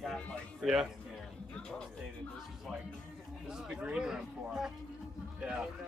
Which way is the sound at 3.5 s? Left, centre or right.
Centre.